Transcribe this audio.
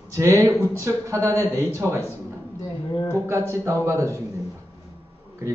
제일 우측 하단에 네이처가 있습니다. 네. 똑같이 다운받아 주시면 됩니다.